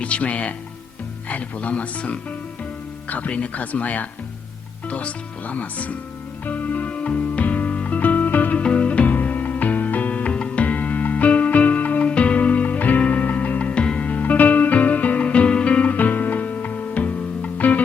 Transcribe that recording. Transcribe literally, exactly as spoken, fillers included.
Biçmeye el bulamazsın. Kabrini kazmaya dost bulamazsın.